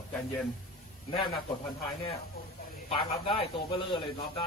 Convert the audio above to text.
ใจเย็น แน่นะกดพันท้ายแน่ ปากรับได้ตัวเบลเลอร์เลยรับได้